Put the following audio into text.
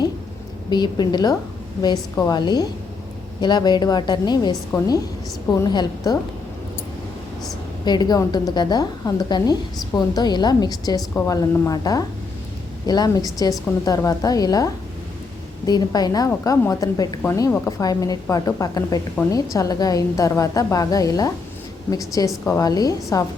బియ్య పిండిలో వేసుకోవాలి. ఇలా వేడి వాటర్ని వేసుకొని స్పూన్ హెల్ప్తో, వేడిగా ఉంటుంది కదా, అందుకని స్పూన్తో ఇలా మిక్స్ చేసుకోవాలన్నమాట. ఇలా మిక్స్ చేసుకున్న తర్వాత ఇలా దీనిపైన ఒక మూతను పెట్టుకొని ఒక 5 మినిట్ పాటు పక్కన పెట్టుకొని చల్లగా అయిన తర్వాత బాగా ఇలా మిక్స్ చేసుకోవాలి. సాఫ్ట్.